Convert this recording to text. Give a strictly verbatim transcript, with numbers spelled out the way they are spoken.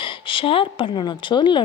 Share பண்ணணும், சொல்லணும்.